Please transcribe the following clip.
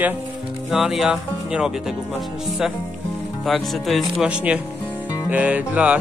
No ale ja nie robię tego w maseczce. Także to jest właśnie dla